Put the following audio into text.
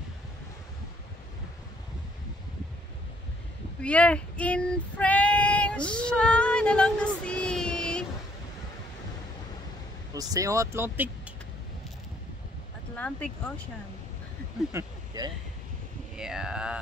We are in French side along the sea. Océan Atlantique. Atlantic Ocean. Yeah. Yeah.